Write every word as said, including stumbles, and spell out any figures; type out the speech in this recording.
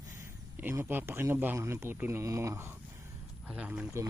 Eh mapapakinabangan na po ito ng mga halaman ko.